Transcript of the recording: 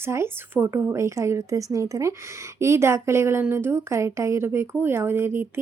Size photo ಬೇಕಾಗಿರುತ್ತೆ ಸ್ನೇಹಿತರೆ. ಈ ದಾಖಲೆಗಳನ್ನೋದು ಕರೆಕ್ಟಾಗಿರಬೇಕು. ಯಾವುದೇ ರೀತಿ.